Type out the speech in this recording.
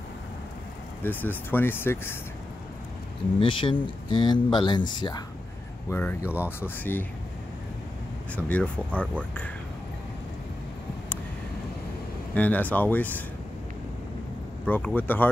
This is 26th in Mission in Valencia, where you'll also see some beautiful artwork. And as always, Broker with the Heart.